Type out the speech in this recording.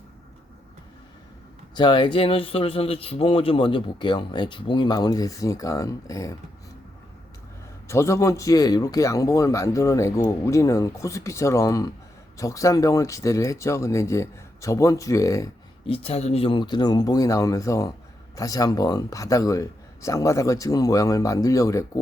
자, LG에너지솔루션도 주봉을 좀 먼저 볼게요. 예, 주봉이 마무리됐으니까. 예. 저저번 주에 이렇게 양봉을 만들어내고 우리는 코스피처럼 적삼병을 기대를 했죠. 근데 이제 저번 주에 2차 전지 종목들은 음봉이 나오면서 다시 한번 바닥을 쌍바닥을 찍은 모양을 만들려고 그랬고.